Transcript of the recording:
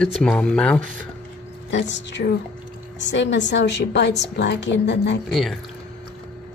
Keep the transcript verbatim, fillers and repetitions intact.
It's mom mouth. That's true. Same as how she bites Blackie in the neck. Yeah.